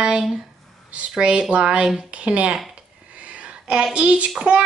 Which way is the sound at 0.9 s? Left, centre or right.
Right.